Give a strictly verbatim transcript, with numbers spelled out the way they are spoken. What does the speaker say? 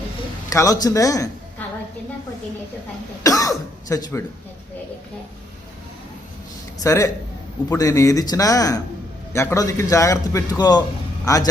కళ వచ్చిందే? కళ వచ్చిందా, పొద్దున్నే పని చచ్చిపోయాడు. చచ్చిపోయాడు ఇక్కడే. సరే, ఇప్పుడు నేను ఏది ఇచ్చినా ఎక్కడో దిక్కున జాగ్రత్త పెట్టుకో. ఆ.